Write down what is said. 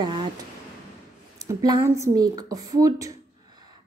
That plants make a food.